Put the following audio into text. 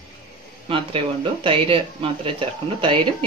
മാത്രമേ വേണ്ടൂ, തൈര് മാത്രമേ ചേർക്കുള്ളൂ. തൈരും.